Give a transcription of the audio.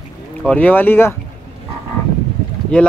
और ये वाली का ये।